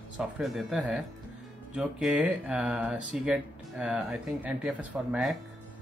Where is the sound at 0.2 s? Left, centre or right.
Centre.